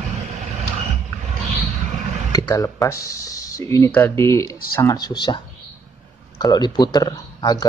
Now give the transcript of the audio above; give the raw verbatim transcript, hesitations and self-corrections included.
Kita lepas. Ini tadi sangat susah. Kalau diputar agak.